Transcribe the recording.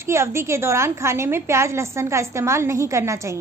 की अवधि के दौरान खाने में प्याज लहसुन का इस्तेमाल नहीं करना चाहिए।